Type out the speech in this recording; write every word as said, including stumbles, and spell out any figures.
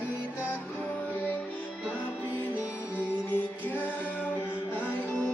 Ako'y papiliin, ikaw ay.